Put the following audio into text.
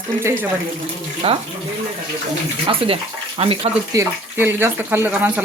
तुमच्या हिशोबाने. हा, असू द्या, आम्ही खातो तेल. तेल जास्त खाल्लं का माणसाला.